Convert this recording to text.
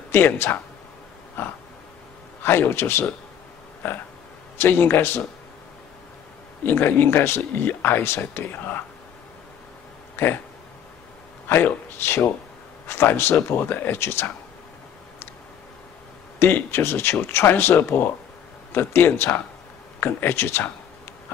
电场，啊，还有就是，这应该是 EI 才对啊。OK，还有求反射波的 H 场。D 就是求穿射波的电场跟 H 场。